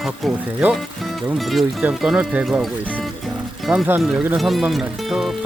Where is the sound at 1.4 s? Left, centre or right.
Centre.